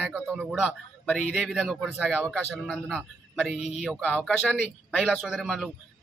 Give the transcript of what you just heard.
నాయకత్వంలో కూడా మరి ఇదే విధంగా కొనసాగే అవకాశాలు ఉన్నందున మరి ఈ యొక్క అవకాశాన్ని మహిళా సోదరిమణులు.